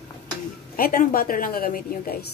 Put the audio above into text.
Ayan. Kahit anong butter lang gagamitin nyo guys.